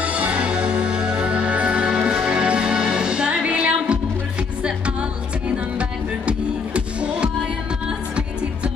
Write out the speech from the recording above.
Där William bor finns det alltid en väg förbi. Och varje natt blir till.